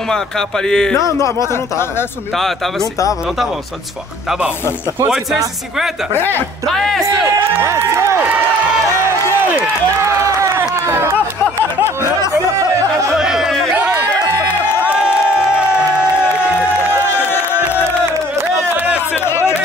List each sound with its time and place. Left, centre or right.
0.1 s speech: centre
1.5 s speech: left
2.3 s speech: centre
6.1 s speech: left
6.7 s speech: centre
7.1 s speech: right
9.6 s run: right
13.1 s chatter: centre
17.1 s crowd: left
19.1 s a sound: left